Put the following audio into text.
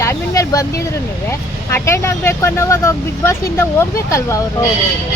ಜಾಮೀನ್ ಮೇಲೆ ಬಂದಿದ್ರು ಅಟೆಂಡ್ ಆಗಬೇಕು ಅನ್ನೋವಾಗ ಬಿಗ್ ಬಾಸ್ ಇಂದ ಹೋಗ್ಬೇಕಲ್ವಾ ಅವರು?